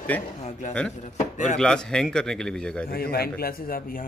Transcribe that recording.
हैं, हाँ, है ना? रख सकते हैं। और ग्लास हैंग करने के लिए भी जगह है। हाँ, ये वाइन ग्लासेस आप यहाँ।